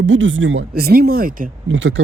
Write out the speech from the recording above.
Буду знімати. Знімайте. Ну так.